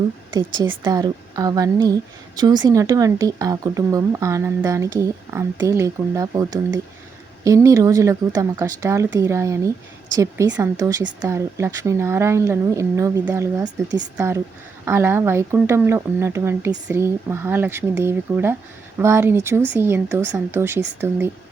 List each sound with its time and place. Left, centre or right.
0.3 s a woman's voice: centre